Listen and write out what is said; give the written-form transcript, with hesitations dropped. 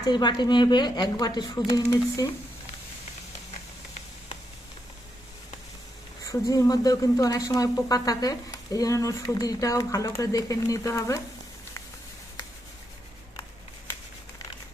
বাটি মেপে এক বাটি সুজি নিচ্ছি। সুজির মধ্যেও কিন্তু অনেক সময় পোকা থাকে, এই জন্য সুজিটাও ভালো করে দেখে নিতে হবে।